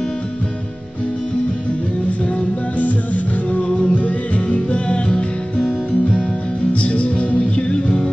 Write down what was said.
And I found myself coming back to you.